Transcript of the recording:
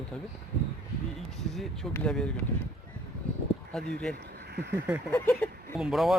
Tabii. Bir ilk sizi çok güzel bir yere götüreceğim. Hadi yürüyelim. Oğlum bura var.